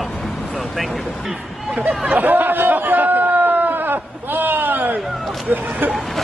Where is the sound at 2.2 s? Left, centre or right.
Right.